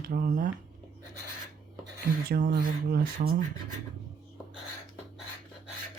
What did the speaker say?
Kontrolne. I gdzie one w ogóle są?